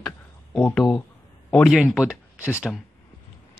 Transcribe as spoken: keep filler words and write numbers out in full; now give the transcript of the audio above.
Auto audio input system.